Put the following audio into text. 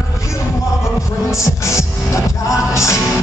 You are a princess, a goddess.